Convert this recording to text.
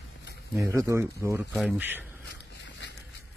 Nehre doğru kaymış.